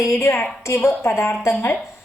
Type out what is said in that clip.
Radio active പദാർത്ഥങ്ങൾ.